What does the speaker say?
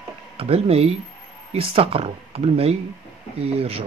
قبل ما يستقروا، قبل ما يرجعوا.